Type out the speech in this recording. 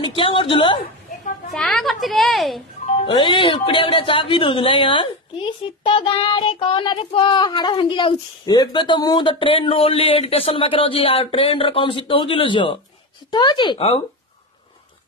କିଆ କରୁଥିଲ? ଚା କରୁଛି ରେ। ଏଇ ଏକୁଟିଆ ଏକୁଟିଆ ଚା ପିଇ ଦଉଛୁ ନାଇଁ? ଆଁ? କି ଶୀତ ଗାଁ ଆଡେ କହନା ରେ ପୁଅ, ହାଡ ଭାଙ୍ଗି ଯାଉଛି। ଏବେ ତ ମୁଁ ତ ଟ୍ରେନ ରୁ ଓହ୍ଲି ଏଇଠି ଷ୍ଟେସନ ପାଖରେ ଅଛି। ଆଉ ଟ୍ରେନ ରେ କମ ଶୀତ ହଉଛି ଲୋ ଝିଅ? ଶୀତ ହଉଛି? ଆଉ।